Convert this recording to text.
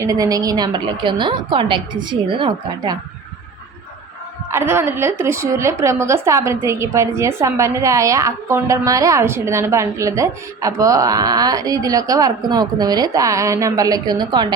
ഉണ്ടെന്നുണ്ടെങ്കിൽ ഈ നമ്പറിലേക്ക് ഒന്ന് കോൺടാക്റ്റ് ചെയ്ത് നോക്കാം കേട്ടോ. അടുത്ത് വന്നിട്ടുള്ളത് തൃശ്ശൂരിലെ പ്രമുഖ സ്ഥാപനത്തിലേക്ക് പരിചയസമ്പന്നരായ അക്കൗണ്ടന്മാരെ ആവശ്യമുണ്ടെന്നാണ് പറഞ്ഞിട്ടുള്ളത്. അപ്പോൾ ആ രീതിയിലൊക്കെ വർക്ക് നോക്കുന്നവർ നമ്പറിലേക്ക് ഒന്ന് കോൺടാക്ട്.